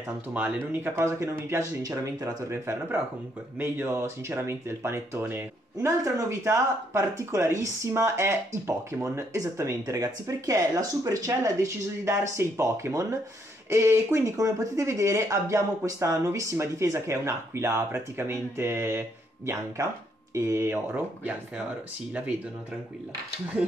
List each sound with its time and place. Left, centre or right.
0.3 s speech: centre
0.8 s speech: right
2.5 s speech: right